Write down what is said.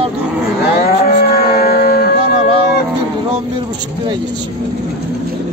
Durmuyor ya. 200 kilo danalar 11 lira, 11,5 lira geçiyor.